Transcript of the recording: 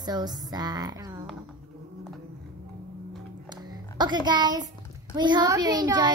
So sad. Okay guys, we hope you enjoyed.